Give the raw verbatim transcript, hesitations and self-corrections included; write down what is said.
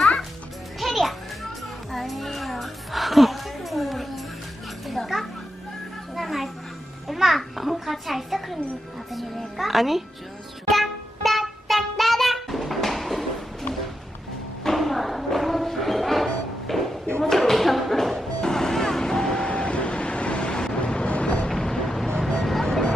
테리야. 아니에요. 아이스크림 할까? 그다음 아이스. 엄마, 그럼 같이 아이스크림 먹을까? 아니. 딱딱딱따닥. 엄마, 유모차로 못 타는 거야.